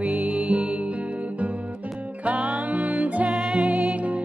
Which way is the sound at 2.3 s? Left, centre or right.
Right.